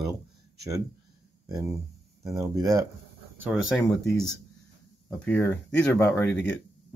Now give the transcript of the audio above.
Should. Then that'll be that. Sort of the same with these up here. These are about ready to get.